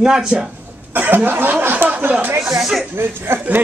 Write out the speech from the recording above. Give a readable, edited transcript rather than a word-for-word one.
Nacha. No, I fucked it up. Shit.